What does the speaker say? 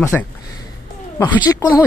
ません。まあ、藤子の方。